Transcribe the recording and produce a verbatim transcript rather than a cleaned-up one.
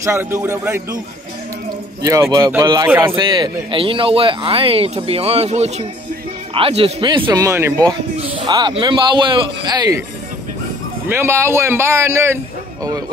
Try to do whatever they do. Yo, but but like I said, and you know what? I ain't, to be honest with you, I just spent some money, boy. I remember I wasn't, hey, remember I wasn't buying nothing. Oh, wait,